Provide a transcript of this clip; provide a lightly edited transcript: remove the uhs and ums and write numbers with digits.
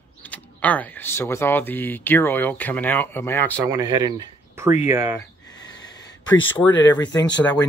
All right, so with all the gear oil coming out of my axle, I went ahead and pre-squirted everything so that way